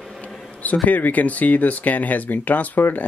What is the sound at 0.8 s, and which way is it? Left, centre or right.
Speech, left.